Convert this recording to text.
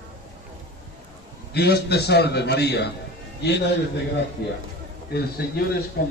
Dios te salve María, llena eres de gracia, el Señor es contigo.